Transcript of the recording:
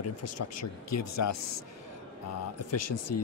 Infrastructure gives us efficiency.